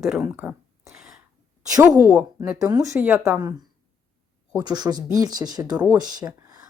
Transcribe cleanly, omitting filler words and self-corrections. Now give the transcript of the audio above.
Дарунка. Чого? Не тому, що я там хочу щось більше чи дорожче.